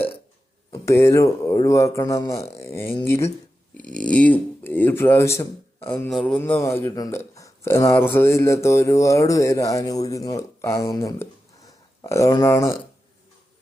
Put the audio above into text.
പേര് ഒഴിവാക്കണമെന്ന് എങ്കിൽ ഈ പ്രാവശ്യം അത് നിർബന്ധമാക്കിയിട്ടുണ്ട്. കാരണം അർഹതയില്ലാത്ത ഒരുപാട് പേര് ആനുകൂല്യങ്ങൾ വാങ്ങുന്നുണ്ട്. അതുകൊണ്ടാണ്.